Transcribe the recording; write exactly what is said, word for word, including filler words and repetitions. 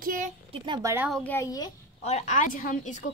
देखिए कितना बड़ा हो गया ये, और आज हम इसको।